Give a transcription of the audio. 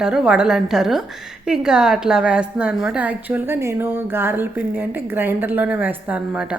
వడలు అంటారు. ఇంకా అట్లా వేస్తున్నాను అనమాట. యాక్చువల్గా నేను గారెల పిండి అంటే గ్రైండర్లోనే వేస్తాను అనమాట.